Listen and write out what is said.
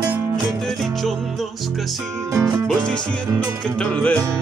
Yo te he dicho nos casimo, vos diciendo que tal vez.